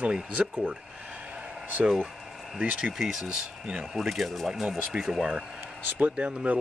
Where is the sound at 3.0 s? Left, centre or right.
Centre.